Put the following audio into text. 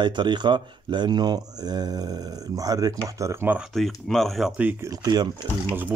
الطريقة، لأنه المحرك محترق، ما راح يعطيك القيم المضبوطة.